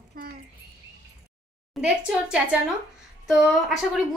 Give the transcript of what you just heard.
দেখছো ওর চেঁচানো, তো আশা করি।